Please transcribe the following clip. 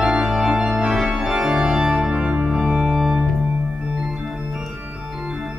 (no speech)